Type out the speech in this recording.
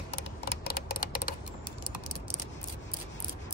(no speech)